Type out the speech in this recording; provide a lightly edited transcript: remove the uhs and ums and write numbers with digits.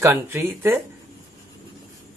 কান্ট্রিতে।